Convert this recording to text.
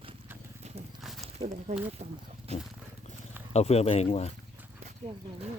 ผู้ใดเขาเนี่ยต่ำ เอาเฟืองไปให้งัว เรื่องของ